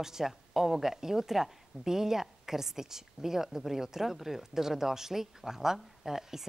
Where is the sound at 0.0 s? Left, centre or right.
Centre.